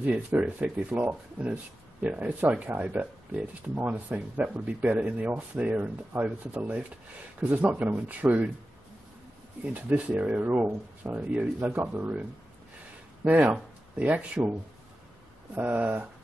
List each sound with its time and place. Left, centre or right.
0.0 s speech: centre
9.8 s speech: centre
15.5 s speech: centre